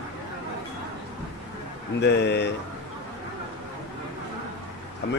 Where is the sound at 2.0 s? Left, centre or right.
Left.